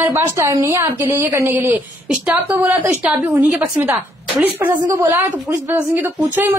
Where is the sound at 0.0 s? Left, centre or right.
Right.